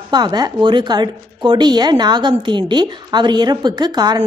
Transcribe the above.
அப்பாவை ஒரு கொடிய நாகம் தீண்டி அவர் இறப்புக்கு காரணம்.